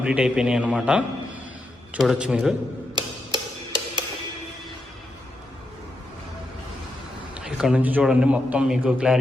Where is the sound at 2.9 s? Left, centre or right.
Centre.